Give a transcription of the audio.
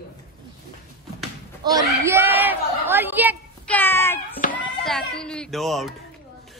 और ये catch, second. दो आउट।